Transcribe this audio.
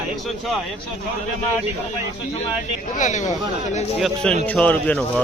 106, 106 રૂપિયામાં આરટી કરો ભાઈ, 106માં આરટી. 106 રૂપિયાનો ભાવ.